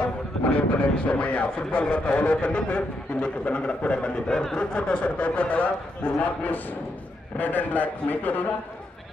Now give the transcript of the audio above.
ಮನೆ ಪಟೇಲ್ ಸೋಮಯ್ಯ ಫುಟ್ಬಾಲ್ ರಥ ಒಲವು ಕಂಡಿದ್ದು ಇಲ್ಲಿ ನಂಗಡ ಕೂಡ ಬಂದಿದ್ದು. Group photos ತಗೊಕೊಂಡವ. Will not miss red and black ಮೇಕೇರಿನ.